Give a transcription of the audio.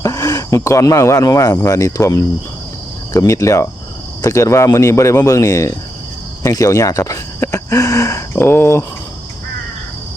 เมื่อก่อนมาว่านมาว่านี้ท่วม เกือบมิดแล้ว ถ้าเกิดว่ามื้อนี้บ่ได้มาเบิ่งนี่ แห้งเสียวยากครับ โอ้